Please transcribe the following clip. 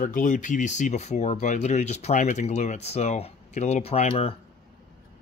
Glued PVC before, but I literally just prime it and glue it. So get a little primer.